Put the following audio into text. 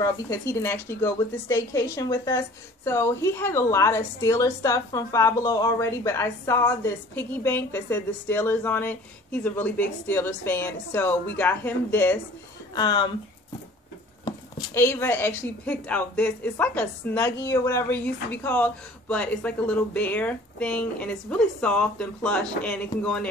Because he didn't actually go with the staycation with us. So he had a lot of Steelers stuff from Five Below already, but I saw this piggy bank that said the Steelers on it. He's a really big Steelers fan, so we got him this. Ava actually picked out this. It's like a Snuggie or whatever it used to be called, but it's like a little bear thing, and it's really soft and plush, and it can go in there.